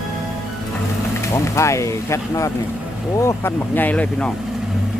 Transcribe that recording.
ของค่ายแคทนะครับนี่โอ้คันบักใหญ่เลยพี่น้อง